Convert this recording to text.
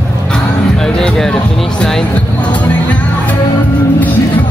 I think the finish line.